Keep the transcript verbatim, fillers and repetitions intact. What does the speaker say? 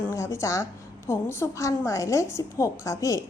ค่ะพี่จ๋าผงสุพรรณหมายเลขสิบหกค่ะพี่